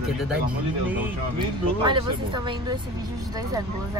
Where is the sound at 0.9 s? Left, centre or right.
Centre.